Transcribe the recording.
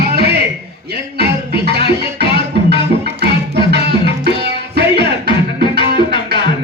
என் அருமை தாயை பார்ப்புணமும் காப்பதாரம்மா. செய்ய தனநன்னானம்.